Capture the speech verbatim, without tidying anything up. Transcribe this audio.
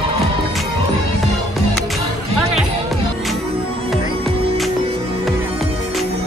Okay.